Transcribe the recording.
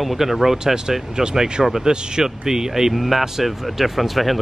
We're going to road test it and just make sure, but this should be a massive difference for him.